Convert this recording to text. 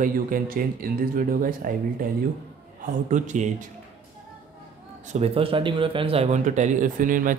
You can change in this video guys, I will tell you how to change. So before starting video friends, I want to tell you, if you new in my